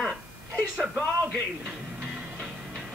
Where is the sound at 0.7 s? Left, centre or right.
Centre.